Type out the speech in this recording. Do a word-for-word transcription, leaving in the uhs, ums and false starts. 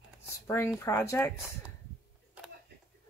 Spring projects.